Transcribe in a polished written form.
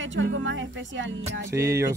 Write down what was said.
Hecho algo más especial y Sí, yo.